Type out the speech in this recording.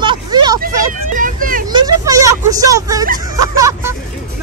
Ma vie en fait. Mais j'ai failli accoucher en fait.